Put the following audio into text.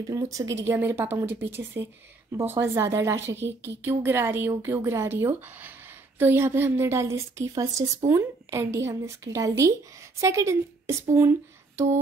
भी मुझसे गिर गया। मेरे पापा मुझे पीछे से बहुत ज़्यादा डांट रहे कि क्यों गिरा रही हो, क्यों गिरा रही हो। तो यहाँ पे हमने डाल दी इसकी first spoon and ये हमने इसकी डाल दी सेकंड स्पून। तो।